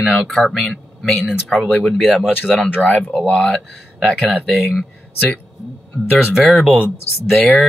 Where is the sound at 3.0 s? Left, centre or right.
Left.